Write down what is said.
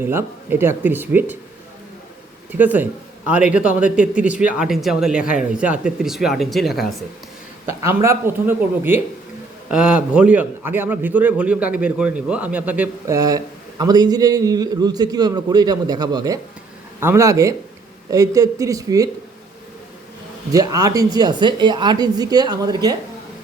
নিলাম, এটা 31 ফিট, ঠিক আছে। আর এটা তো আমাদের 33 ফিট 8 ইঞ্চি আমাদের লেখাই রয়েছে, আর 33 ফিট 8 ইঞ্চি লেখা আছে। তা আমরা প্রথমে করব কি, ভলিউম আগে আমরা ভিতরের ভলিউমটা আগে বের করে নিব। আমি আপনাকে আমাদের ইঞ্জিনিয়ারিং রুলসে কীভাবে আমরা করি এটা আমরা দেখাবো। আগে আমরা এই 33 ফিট যে 8 ইঞ্চি আছে, এই 8 ইঞ্চিকে আমাদেরকে